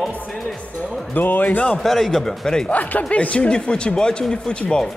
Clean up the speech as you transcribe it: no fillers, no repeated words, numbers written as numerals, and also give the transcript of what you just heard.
Seleção. 2. Não, peraí, Gabriel, peraí. Ah, tá É time de futebol, é time de futebol.